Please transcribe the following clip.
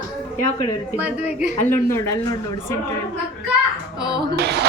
ಯಾವ ಕಡೆ ಹೊರಟಿದ್ದು? ಮದ್ವೆಗೆ. ಅಲ್ಲಿ ನೋಡಿ ನೋಡಿ, ಅಲ್ಲಿ ನೋಡಿ ನೋಡಿ, ಸೆಂಟರ್. ಓ.